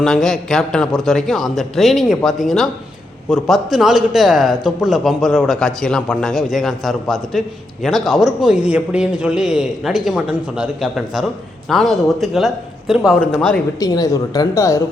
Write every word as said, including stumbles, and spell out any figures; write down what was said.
சொன்னாங்க. கேப்டனை பொறுத்த வரைக்கும் அந்த ட்ரைனிங்கை பார்த்தீங்கன்னா ஒரு பத்து நாளுக்கிட்ட தொப்புள்ள பம்பரோட காட்சியெல்லாம் பண்ணாங்க. விஜயகாந்த் சாரும் பார்த்துட்டு எனக்கு அவருக்கும் இது எப்படின்னு சொல்லி நடிக்க மாட்டேன்னு சொன்னார் கேப்டன் சாரும். நானும் அதை ஒத்துக்கலை. திரும்ப அவர் இந்த மாதிரி விட்டிங்கன்னா இது ஒரு ட்ரெண்டாக இருக்கும்.